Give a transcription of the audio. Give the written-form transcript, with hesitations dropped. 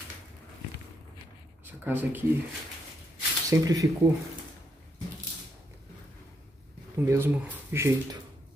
Essa casa aqui sempre ficou do mesmo jeito.